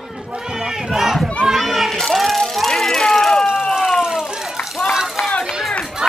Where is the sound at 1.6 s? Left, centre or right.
Centre.